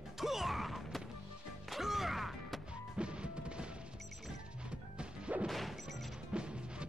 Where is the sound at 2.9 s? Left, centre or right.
Right.